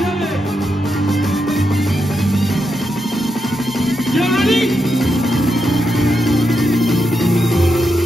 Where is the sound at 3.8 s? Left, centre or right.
Centre.